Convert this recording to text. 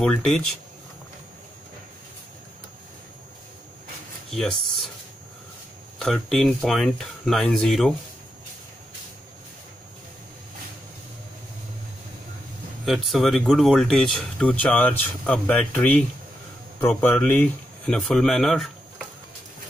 Voltage, yes, 13.90. It's a very good voltage to charge a battery properly in a full manner.